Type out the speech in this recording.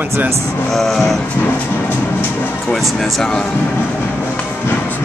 Coincidence. Coincidence, I don't know.